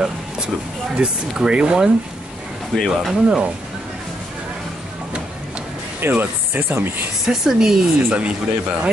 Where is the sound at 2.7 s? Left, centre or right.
Centre.